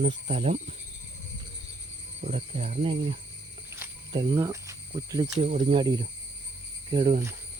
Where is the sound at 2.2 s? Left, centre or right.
Right.